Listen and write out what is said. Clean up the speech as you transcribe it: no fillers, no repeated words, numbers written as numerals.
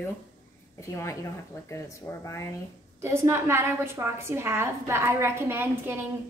If you want, you don't have to like go to the store or buy any. Does not matter which rocks you have, but I recommend getting